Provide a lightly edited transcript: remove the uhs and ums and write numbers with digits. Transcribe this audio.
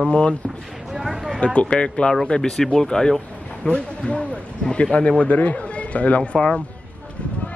Dagko kay klaro kay visible kaayo, no? Makita nimo diri sa ilang farm.